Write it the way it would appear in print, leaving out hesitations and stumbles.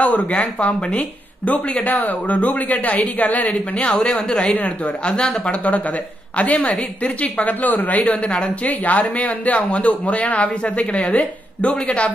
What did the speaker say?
ஒரு gang form பண்ணி டூப்ளிகேட்டா ஒரு டூப்ளிகேட் ஐடி கார்டுலாம் ரெடி பண்ணி அவரே வந்து ரைடு நடத்துவார். அதுதான் அந்த படத்தோட கதை. அதே மாதிரி திருச்சிக்கு பக்கத்துல ஒரு ரைடு வந்து நடந்துச்சு. யாருமே வந்து அவங்க வந்து முறையான ஆபீசர்ஸே கிடையாது, டூப்ளிகேட்.